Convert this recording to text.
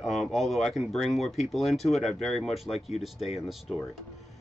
Although I can bring more people into it, I'd very much like you to stay in the story.